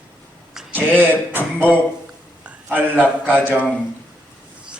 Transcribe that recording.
재분복 안락가정.